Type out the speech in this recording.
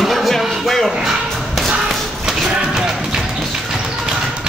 Way over.